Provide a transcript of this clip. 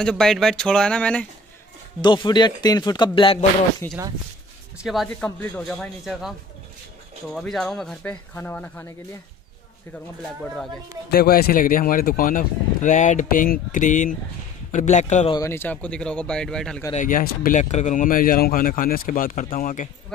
जो white white छोड़ा है ना मैंने, 2 फुट या 3 फुट का ब्लैक बॉर्डर और खींचना है, उसके बाद ये कंप्लीट हो गया भाई नीचे का काम। तो अभी जा रहा हूँ मैं घर पे खाना वाना खाने के लिए, फिर करूँगा ब्लैक बॉर्डर आगे। देखो ऐसी लग रही है हमारी दुकान अब, red pink green और ब्लैक कलर होगा नीचे, आपको दिख रहा होगा वाइट वाइट हल्का रह गया है, इस ब्लैक कलर करूँगा। मैं जा रहा हूँ खाना खाने, उसके बाद करता हूँ आके।